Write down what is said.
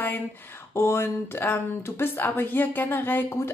Und du bist aber hier generell gut